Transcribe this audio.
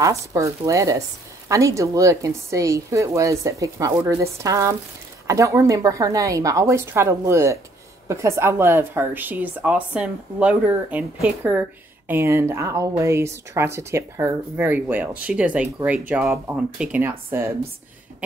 Iceberg lettuce. I need to look and see who it was that picked my order this time. I don't remember her name. I always try to look because I love her. She's awesome loader and picker, and I always try to tip her very well. She does a great job on picking out subs.